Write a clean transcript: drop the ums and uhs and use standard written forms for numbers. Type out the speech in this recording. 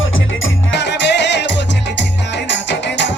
ఓ చెల్లి చిన్నారవే, ఓ చెల్లి చిన్నారి నా చెల్లెలా.